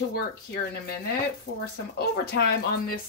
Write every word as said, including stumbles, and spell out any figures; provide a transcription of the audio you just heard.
To work here in a minute for some overtime on this.